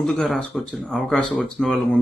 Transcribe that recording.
ముందుగా రాసుకొచ్చిన అవకాశం వచ్చిన వాళ్ళు.